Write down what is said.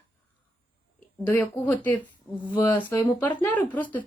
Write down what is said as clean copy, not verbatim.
до якого ти в своєму партнеру просто.